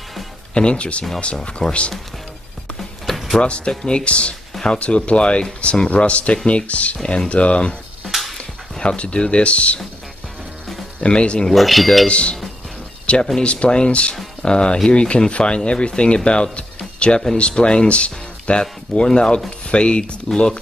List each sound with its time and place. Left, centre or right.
0.6 s speech: left
3.3 s speech: left
8.0 s a sound: centre
8.7 s speech: left
11.0 s speech: left
11.5 s speech: centre
12.1 s speech: left
16.5 s music: left
17.4 s speech: left